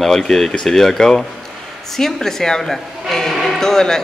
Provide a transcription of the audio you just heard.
Que se lleva a cabo? Siempre se habla en toda la,